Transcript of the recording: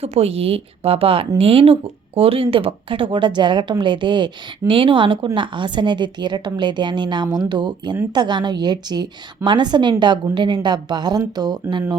పోయి, బాబా నేను కోరింది ఒక్కటి కూడా జరగటం లేదే, నేను అనుకున్న ఆశ అనేది తీరటం లేదే అని నా ముందు ఎంతగానో ఏడ్చి మనసు నిండా గుండె నిండా భారంతో నన్ను.